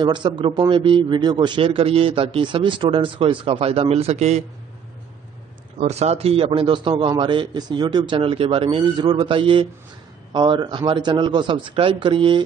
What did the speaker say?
WhatsApp ग्रुपों में भी video को शेयर करिए ताकि सभी स्टूडेंट्स को इसका फ़ायदा मिल सके। और साथ ही अपने दोस्तों को हमारे इस यूट्यूब चैनल के बारे में भी ज़रूर बताइए और हमारे चैनल को सब्सक्राइब करिए।